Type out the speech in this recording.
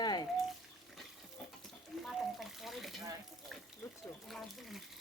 বুঝছো?